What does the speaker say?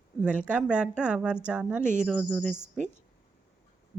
Welcome back to our channel. ఈరోజు recipe.